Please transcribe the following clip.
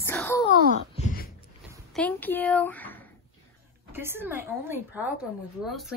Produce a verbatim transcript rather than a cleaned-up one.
Stop. Thank you. This is my only problem with Rosalie.